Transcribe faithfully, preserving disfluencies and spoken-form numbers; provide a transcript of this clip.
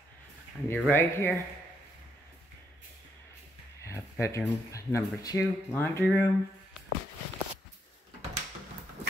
On your right here, you have bedroom number two, laundry room.